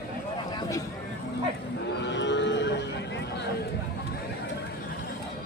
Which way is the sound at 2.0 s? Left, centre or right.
Left.